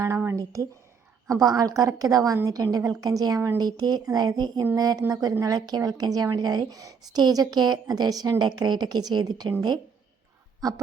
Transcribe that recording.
കാണാൻ വേണ്ടിയിട്ട്. അപ്പോൾ ആൾക്കാരൊക്കെ ഇതാ വന്നിട്ടുണ്ട് welcome ചെയ്യാൻ വേണ്ടിയിട്ട്. അതായത് ഇന്ന് വരുന്ന കുരുന്നുകളൊക്കെ welcome ചെയ്യാൻ വേണ്ടിയിട്ട് അവർ സ്റ്റേജൊക്കെ അത്യാവശ്യം ഡെക്കറേറ്റ് ഒക്കെ ചെയ്തിട്ടുണ്ട്. അപ്പോൾ.